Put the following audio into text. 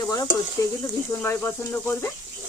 বড় প্রত্যেকে কিন্তু ভীষণভাবে পছন্দ করবে।